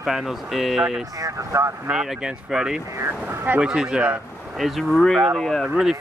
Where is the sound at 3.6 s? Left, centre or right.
Centre.